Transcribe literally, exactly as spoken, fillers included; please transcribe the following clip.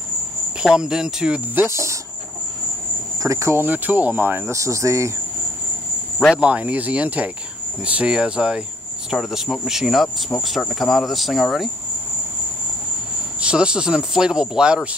Plumbed into this pretty cool new tool of mine. This is the Redline Easy Intake. You see, as I started the smoke machine up, smoke's starting to come out of this thing already. So this is an inflatable bladder.